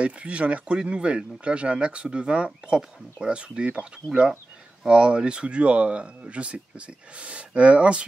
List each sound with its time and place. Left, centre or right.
0.0 s speech: right